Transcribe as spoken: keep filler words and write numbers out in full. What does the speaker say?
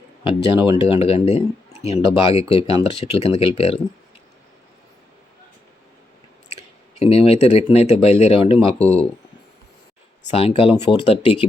మధ్యాహ్నం ఒంటి గంటకండి. ఎండ బాగా ఎక్కువైపోయి అందరు చెట్ల కిందకి వెళ్ళిపోయారు. మేమైతే రిటర్న్ అయితే బయలుదేరామండి. మాకు సాయంకాలం ఫోర్ థర్టీకి.